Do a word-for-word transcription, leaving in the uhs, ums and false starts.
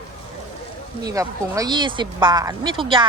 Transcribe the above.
มีแบบถุงละยี่สิบบาท มีทุกอย่าง